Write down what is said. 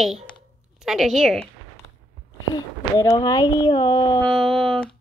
It's under here. Little hidey hole.